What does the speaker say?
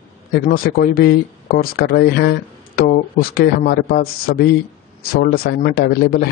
इग्नू से कोई भी कोर्स कर रहे हैं तो उसके हमारे पास सभी sold assignment available.